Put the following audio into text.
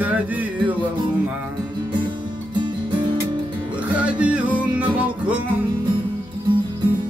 Выходила луна, выходил на балкон.